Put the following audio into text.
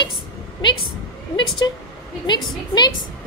Mix mix mix mix.